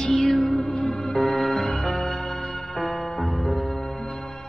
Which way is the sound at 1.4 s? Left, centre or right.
Centre.